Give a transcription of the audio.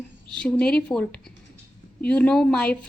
Shivneri Fort. You know my.